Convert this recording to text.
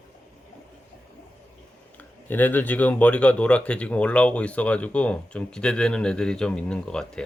얘네들 지금 머리가 노랗게 지금 올라오고 있어 가지고 좀 기대되는 애들이 좀 있는 것 같아요.